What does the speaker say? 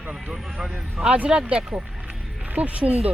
আজরাক দেখো, খুব সুন্দর।